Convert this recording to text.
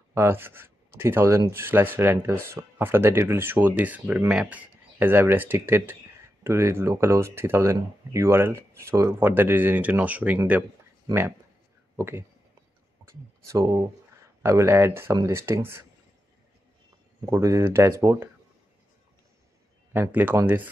3000 slash rentals. So after that it will show these maps, as I've restricted to the localhost 3000 URL. So for that reason it is not showing the map. Okay, so I will add some listings. Go to this dashboard and click on this.